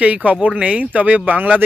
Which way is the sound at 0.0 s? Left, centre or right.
Right.